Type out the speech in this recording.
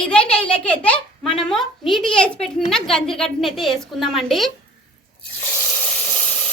ఇదే నెయ్యిలోకి అయితే మనము నీట్గా వేసి పెట్టిన గంజిగడ్డని అయితే వేసుకుందామండి.